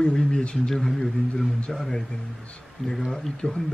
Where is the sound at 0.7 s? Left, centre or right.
Centre.